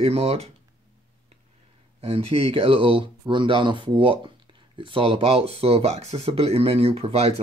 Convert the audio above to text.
Mode. And here you get a little rundown of what it's all about. So the accessibility menu provides a